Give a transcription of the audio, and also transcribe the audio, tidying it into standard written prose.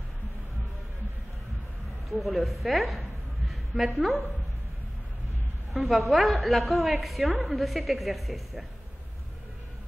Pour le faire. Maintenant, on va voir la correction de cet exercice.